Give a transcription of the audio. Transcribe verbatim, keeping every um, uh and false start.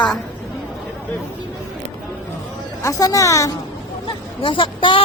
Asa na? Nasaktan.